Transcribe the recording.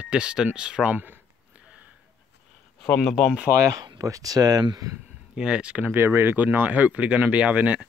Distance from the bonfire, but yeah, it's going to be a really good night. Hopefully going to be having it.